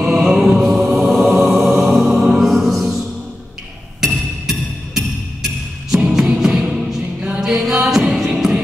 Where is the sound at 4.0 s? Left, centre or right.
Centre.